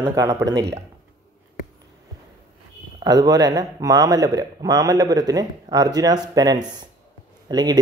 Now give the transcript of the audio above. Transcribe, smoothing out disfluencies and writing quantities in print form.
കാണപ്പെടുന്നില്ല. അതുപോലെ തന്നെ മാമല്ലപുരത്തിന് അർജുനാസ് പെനൻസ് അല്ലെങ്കിൽ.